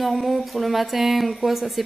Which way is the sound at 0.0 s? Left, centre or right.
Centre.